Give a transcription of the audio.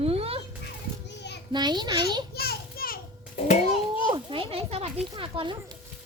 ไหนไหน โอ้ ไหนไหนสวัสดีค่ะก่อนลูก